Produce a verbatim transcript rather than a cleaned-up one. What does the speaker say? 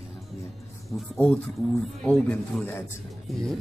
Yeah. We've all, th- we've all been through that.